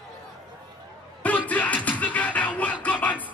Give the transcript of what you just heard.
Put your hands together and welcome on.